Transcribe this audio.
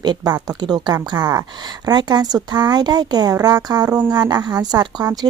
11 บาทต่อกิโลกรัมค่ะ รายการสุดท้ายได้แก่ราคาโรงงานอาหารสัตว์ความชื้น